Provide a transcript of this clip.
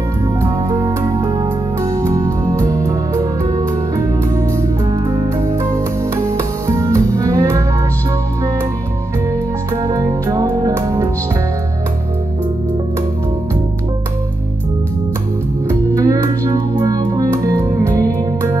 There are so many things that I don't understand. There's a world within me that